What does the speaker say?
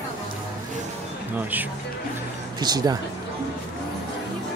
ناش پیچیدن.